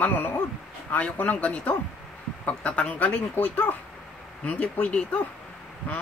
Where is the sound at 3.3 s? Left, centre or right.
Left.